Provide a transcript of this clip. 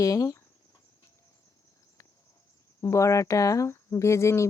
বড়াটা ভেজে নিব।